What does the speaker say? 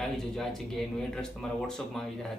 આવી જજો આ જગ્યાએ. એનું એડ્રેસ તમારા વોટ્સઅપમાં આવી જાય.